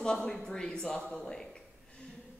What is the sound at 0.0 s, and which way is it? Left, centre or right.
A woman's voice, centre.